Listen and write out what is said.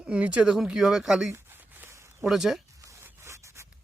নিচে দেখুন কিভাবে কালি পড়েছে।